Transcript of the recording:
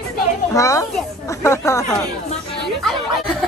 Huh?